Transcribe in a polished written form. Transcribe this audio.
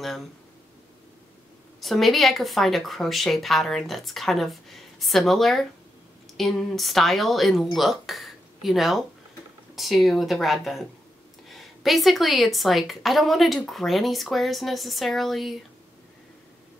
Them. So maybe I could find a crochet pattern that's kind of similar in style, in look, you know, to the Radbent. Basically, it's like, I don't want to do granny squares necessarily.